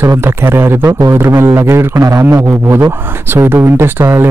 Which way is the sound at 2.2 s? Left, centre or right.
Right.